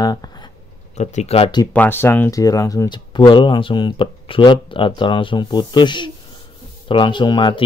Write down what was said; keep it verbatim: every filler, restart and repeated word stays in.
Ketika dipasang dia langsung jebol, langsung pedot, atau langsung putus, atau langsung mati.